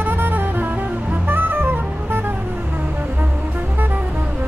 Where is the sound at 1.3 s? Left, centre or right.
Right.